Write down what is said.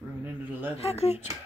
Bring it into the leather again. Hi, Creech.